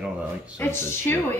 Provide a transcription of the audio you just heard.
I don't like It's chewy.